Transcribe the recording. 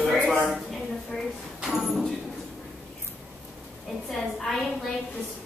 In the first, it says, I am like the